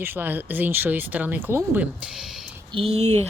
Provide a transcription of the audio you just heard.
Пішла з іншої сторони клумби, і